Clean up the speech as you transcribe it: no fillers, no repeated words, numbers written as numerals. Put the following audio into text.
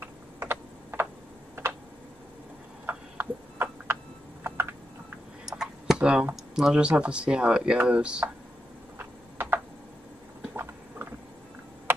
So, we'll just have to see how it goes.